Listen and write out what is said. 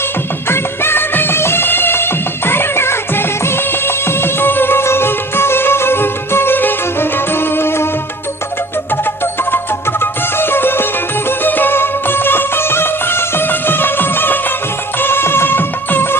அண்ணாமலையே அருணாச்சலனே.